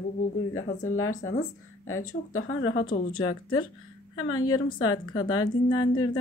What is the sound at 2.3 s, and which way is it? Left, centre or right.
A woman's voice, left.